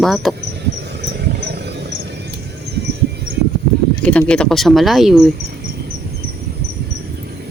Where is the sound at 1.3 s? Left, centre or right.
Right.